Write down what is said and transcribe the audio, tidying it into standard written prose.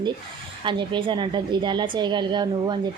అని చెప్పేసి అని అంటుంది. ఇది ఎలా చేయగలిగావు నువ్వు అని చెప్పి.